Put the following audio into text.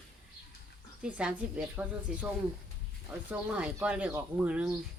ที่31เขาสิส่งเอาส่งมาให้ก้อนเรียกออกมือหนึง